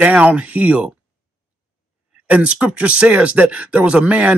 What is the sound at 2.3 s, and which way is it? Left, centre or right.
Speech, right.